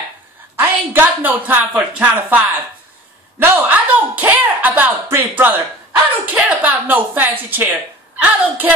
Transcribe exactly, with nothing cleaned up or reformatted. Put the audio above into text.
I ain't got no time for Channel five. No, I don't care about Big Brother. I don't care about no fancy chair. I don't care.